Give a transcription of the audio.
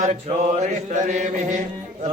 अरिष्टनेमिः।